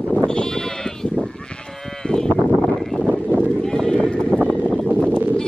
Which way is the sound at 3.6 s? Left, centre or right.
Centre.